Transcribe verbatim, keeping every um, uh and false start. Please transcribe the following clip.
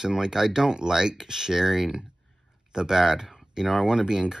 And like, I don't like sharing the bad. You know, I want to be encouraged.